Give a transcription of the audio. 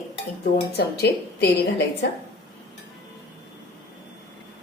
1-2 चमचे तेल घालायचं.